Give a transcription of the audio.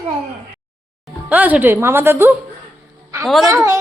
হ্যাঁ ছোটে মামা দাদু, মামা দাদু।